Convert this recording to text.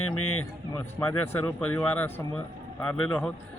मी माझ्या सर्व परिवारासमोर आलेलो आहोत.